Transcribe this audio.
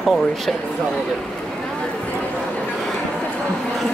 Holy shit.